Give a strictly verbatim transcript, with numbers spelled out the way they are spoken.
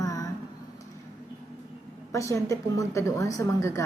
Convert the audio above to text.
Pasyente pumunta doon sa manggagamot.